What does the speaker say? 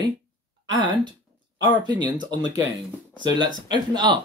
And our opinions on the game. So let's open it up.